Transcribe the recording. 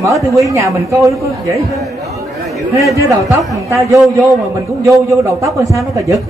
Mở tivi nhà mình coi nó có dễ hơn. Chứ đầu tóc người ta vô vô mà mình cũng vô vô đầu tóc làm sao nó còn giật.